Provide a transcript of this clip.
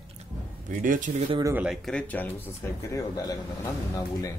Video अच्छी लगे तो वीडियो को लाइक करें, चैनल को सब्सक्राइब करें और बेल आइकन दबाना ना भूलें।